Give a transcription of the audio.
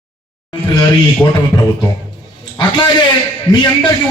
గారు ఈ కూటమి ప్రభుత్వం. అట్లాగే మీ అందరికీ.